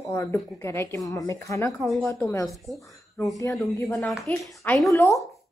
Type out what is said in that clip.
और डुक्कू कह रहा है कि मम्मा मैं खाना खाऊंगा, तो मैं उसको रोटियां दूंगी बना के। आईनू लो।